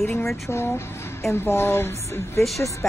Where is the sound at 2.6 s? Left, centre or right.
Left.